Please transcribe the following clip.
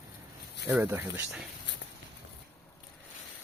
Evet arkadaşlar.